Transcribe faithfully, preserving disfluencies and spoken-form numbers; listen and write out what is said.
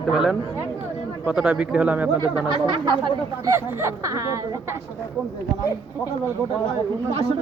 পেলেন কতটা বিক্রি হলো আমি আপনাদের জানাচ্ছি।